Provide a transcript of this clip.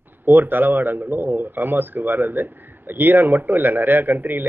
போர் தளவாடங்களும் ஹமாஸ்க்கு வர்றது. ஈரான் மட்டும் இல்லை, நிறையா கண்ட்ரில.